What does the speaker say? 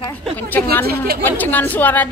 Kencengan, kencengan suara.